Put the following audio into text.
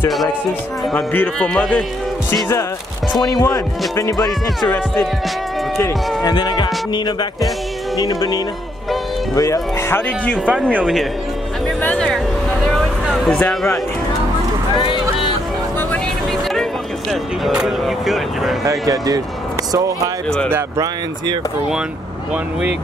Alexis, my beautiful mother. She's 21, if anybody's interested. I'm kidding. And then I got Nina back there, Nina Bonina. But yeah, how did you find me over here? I'm your mother. Mother always knows. Is that right? All right, well, when are you gonna be there? Fucking says, dude, you killed it. Heck yeah, dude. So hyped that Brian's here for one week.